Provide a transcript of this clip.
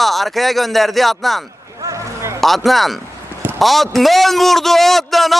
Arkaya gönderdi Adnan. Adnan. Adnan vurdu. Adnan.